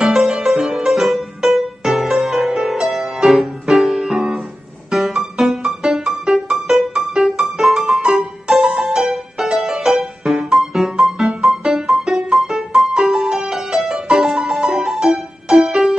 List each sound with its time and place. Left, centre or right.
0.0 s music: centre
8.0 s music: centre